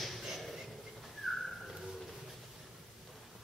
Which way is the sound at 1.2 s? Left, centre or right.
Centre.